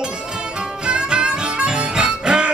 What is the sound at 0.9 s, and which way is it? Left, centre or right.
Harmonica, right.